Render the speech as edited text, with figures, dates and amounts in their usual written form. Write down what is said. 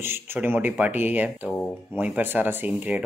छोटी मोटी पार्टी ही है, तो वहीं पर सारा सीन क्रिएट।